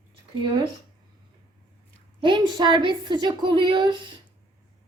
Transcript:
Çıkıyor. Hem şerbet sıcak oluyor.